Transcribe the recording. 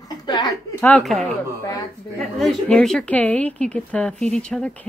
Back. Okay. Here's your cake. You get to feed each other cake.